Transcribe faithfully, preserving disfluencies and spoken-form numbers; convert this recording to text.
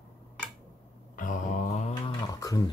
아, 그렇네.